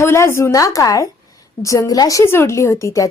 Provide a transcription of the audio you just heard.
आठवला जुना काळ, जंगलाशी जोडली होती.